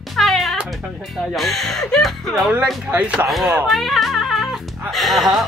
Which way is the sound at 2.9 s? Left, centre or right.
Centre.